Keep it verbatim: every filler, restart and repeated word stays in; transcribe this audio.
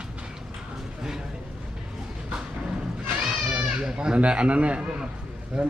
นั่นแหละอันนั้นเนี่ย